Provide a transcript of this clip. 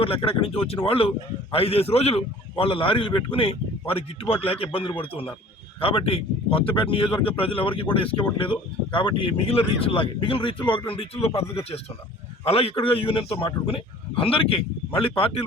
ఎక్కడెక్కడి నుంచి వచ్చిన వాళ్ళు 5 రోజులు వాళ్ళ లారీలు పెట్టుకుని వారి గిట్టుబాటు లేక ఇబ్బందులు పడుతున్నారు. కాబట్టి కొత్తపేట నియోజకవర్గ ప్రజలు ఎవరికి కూడా ఇసుక ఇవ్వట్లేదు. కాబట్టి మిగిలిన రీచ్లాగే మిగిలిన రీచ్ల్లో 1-2 రీచ్ల్లో పద్ధతిగా చేస్తున్నారు. అలాగే ఇక్కడ యూనియన్తో మాట్లాడుకుని అందరికీ మళ్ళీ పార్టీలు.